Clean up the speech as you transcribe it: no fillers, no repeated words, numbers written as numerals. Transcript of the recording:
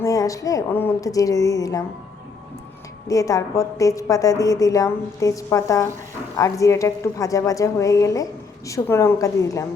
হয়ে আসলে ওর মধ্যে জিরে দিয়ে দিলাম। দিয়ে তারপর তেজপাতা দিয়ে দিলাম। তেজপাতা আর জিরেটা একটু ভাজা ভাজা হয়ে গেলে শুকনো লঙ্কা দিয়ে দিলাম।